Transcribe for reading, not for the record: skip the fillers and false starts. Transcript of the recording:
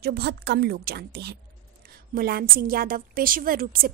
जो बहुत कम लोग जानते हैं। मुलायम सिंह यादव पेशेवर रूप से।